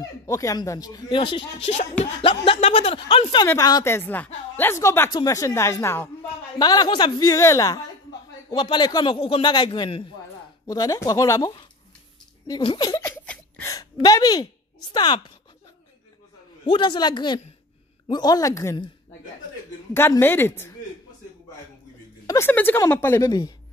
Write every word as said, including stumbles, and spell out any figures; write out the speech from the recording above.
Ok, I'm done. You know, she, she, la, la, la, ann fèmen parantèz la. Let's go back to merchandise now. Bagay la kòmanse ap vire la. Ou pa pale kòm ou konn bagay grenn. Ou tande? Ou konn ba bon? Baby, stop. Who doesn't like grenn? We all like grenn. God made it. Ebe se medikaman m ap pale, baby.